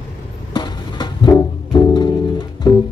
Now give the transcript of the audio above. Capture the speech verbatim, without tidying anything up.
(no speech)